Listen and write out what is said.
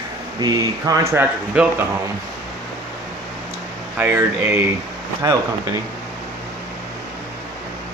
The contractor who built the home hired a tile company.